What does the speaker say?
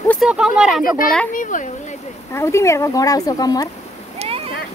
उसको कम्मर हाम्रो घोडा, तिमीहरूको घोडा उसको कम्मर।